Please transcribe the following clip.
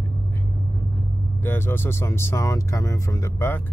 There's also some sound coming from the back.